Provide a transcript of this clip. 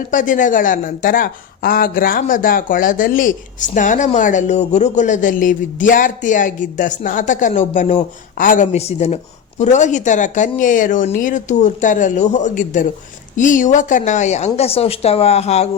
ಸ್ವಲ್ಪ ದಿನಗಳ ನಂತರ ಆ ಗ್ರಾಮದ ಕೊಳದಲ್ಲಿ ಸ್ನಾನ ಮಾಡಲು ಗುರುಕುಲದಲ್ಲಿ ವಿದ್ಯಾರ್ಥಿಯಾಗಿದ್ದ ಸ್ನಾತಕನೊಬ್ಬನು ಆಗಮಿಸಿದನು. ಪುರೋಹಿತರ ಕನ್ಯೆಯರು ನೀರು ತರಲು ಹೋಗಿದ್ದರು. ಈ ಯುವಕನ ಅಂಗಸೌಷ್ಠವ ಹಾಗೂ.